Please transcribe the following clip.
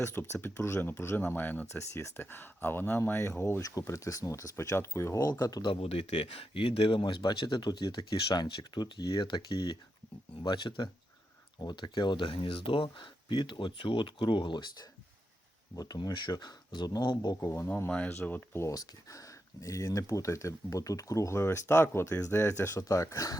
Виступ, це під пружину, пружина має на це сісти, а вона має голочку притиснути. Спочатку іголка туди буде йти. І дивимось, бачите, тут є такий шанчик, тут є такий, бачите, отаке от гніздо під оцю от круглость. Бо тому що з одного боку воно майже от плоске. І не путайте, бо тут кругле ось так, от, і здається, що так.